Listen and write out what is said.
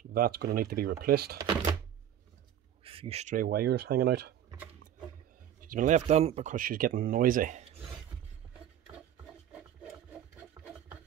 That's going to need to be replaced. A few stray wires hanging out. She's been left on because she's getting noisy.